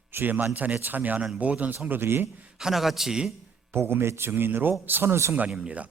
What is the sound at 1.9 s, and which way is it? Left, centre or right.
Speech, right.